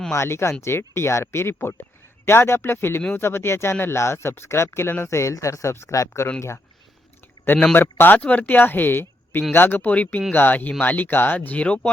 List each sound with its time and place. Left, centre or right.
0.1 s speech: left
5.0 s speech: left
7.8 s speech: left
8.2 s speech: left